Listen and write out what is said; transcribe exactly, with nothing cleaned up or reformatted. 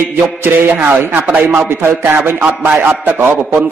យប់ជ្រេហើយ អាប្តីមកពីធ្វើការវិញ អត់បាយអត់ទឹករកប្រពន្ធ។